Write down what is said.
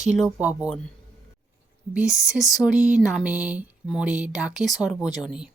পবন। বিশ্বেশ্বরী নামে মোরে ডাকে সর্বজনে।